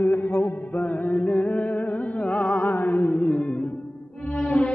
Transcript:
الحب نبعا.